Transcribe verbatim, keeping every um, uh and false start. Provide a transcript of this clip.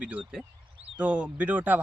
ভিডিওতে। তো ভিডিওটা।